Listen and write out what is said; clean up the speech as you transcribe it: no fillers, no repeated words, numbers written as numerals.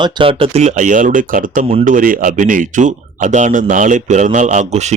ആ ചാട്ടത്തിൽ അയാളുടെ കറുത്ത മുണ്ട് വരെ അഭിനയിച്ചു. അതാണ് നാളെ പിറന്നാൾ.